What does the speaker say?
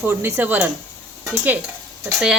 फोडणीचं वरण. ठीक आहे, तर तयार.